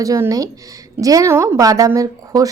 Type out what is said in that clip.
নেই, যেন বাদামের খোসা।